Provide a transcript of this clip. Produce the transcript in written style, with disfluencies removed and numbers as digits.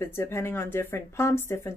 depending on different pumps, different